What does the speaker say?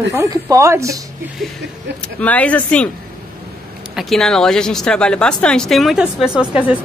Como que pode? Mas assim, aqui na loja a gente trabalha bastante. Tem muitas pessoas que às vezes